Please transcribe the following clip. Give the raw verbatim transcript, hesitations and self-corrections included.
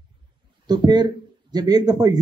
तो फिर जब एक दफ़ा।